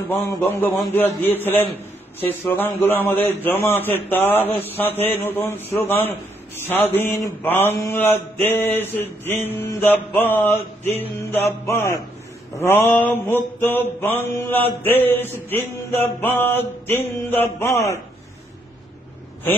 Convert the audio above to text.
বঙ্গবন্ধুরা দিয়েছিলেন, সেই স্লোগানগুলো আমাদের জমা আছে। তার সাথে নতুন স্লোগান, স্বাধীন বাংলাদেশ জিন্দাবাদ জিন্দাবাদ, মুক্ত বাংলাদেশ জিন্দাবাদ জিন্দাবাদ।